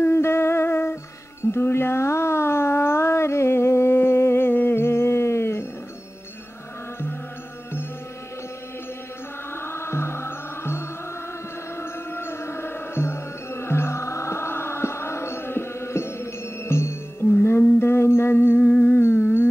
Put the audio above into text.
Dulare. Nand.